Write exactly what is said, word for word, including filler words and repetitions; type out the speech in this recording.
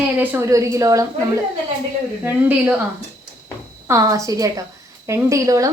ഏകദേശം ഒരു ഒരു കിലോളം നമ്മൾ രണ്ട് കിലോ, ആ ആ ശരിയാട്ടോ, രണ്ട് കിലോളം.